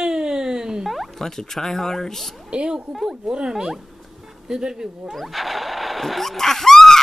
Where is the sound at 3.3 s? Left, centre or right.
Right.